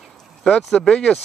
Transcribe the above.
That's the biggest